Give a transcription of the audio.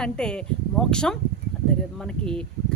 అంటే మోక్షం మనకి.